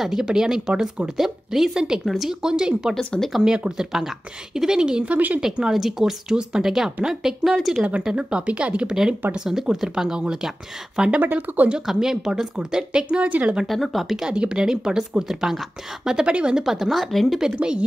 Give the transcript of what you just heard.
அதிகப்படியான இம்பார்ட்டன்ஸ் கொடுத்து ரீசன்ட் டெக்னாலஜிக்கு கொஞ்சம் இம்பார்ட்டன்ஸ் வந்து கம்மியாக கொடுத்துருப்பாங்க. இதுவே நீங்கள் information technology course choose பண்ணுறீங்க அப்படின்னா டெக்னாலஜி ரெலவெண்ட்டான டாபிக் அதிகப்படியான இம்பார்ட்டன்ஸ் வந்து கொடுத்துருப்பாங்க. உங்களுக்கு ஃபண்டமெண்டலுக்கு கொஞ்சம் கம்மியாக இம்பார்ட்டன்ஸ் கொடுத்து டெக்னாலஜி ரெலவெண்ட்டான டாபிக் அதிகப்படியான இம்பார்ட்டன்ஸ் கொடுத்துருப்பாங்க. மற்றபடி வந்து பார்த்தோம்னா ரெண்டு பேத்துக்குமே.